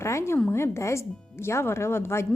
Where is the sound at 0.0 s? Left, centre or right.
Left.